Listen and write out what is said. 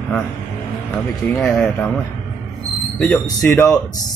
Ở vị trí ngay ở trống này. Ví dụ si đô.